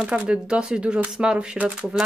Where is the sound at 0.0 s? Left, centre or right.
Right.